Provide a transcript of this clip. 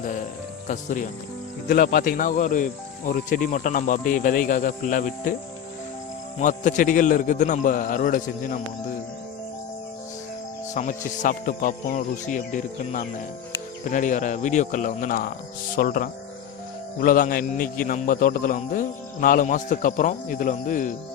இந்த கஸ்தூரி மஞ்சள். இதில் பார்த்திங்கன்னா ஒரு செடி மட்டும் நம்ம அப்படியே விதைக்காக ஃபுல்லாக விட்டு மொத்த செடிகளில் இருக்கிறது நம்ம அறுவடை செஞ்சு நம்ம வந்து சமைச்சு சாப்பிட்டு பார்ப்போம். ருசி எப்படி இருக்குன்னு நான் பின்னாடி வர வீடியோக்களில் வந்து நான் சொல்கிறேன். இவ்வளோதாங்க இன்றைக்கி நம்ம தோட்டத்தில் வந்து 4 மாதத்துக்கு அப்புறம் இதில் வந்து.